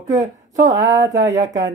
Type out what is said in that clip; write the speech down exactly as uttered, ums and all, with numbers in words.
そう鮮やか。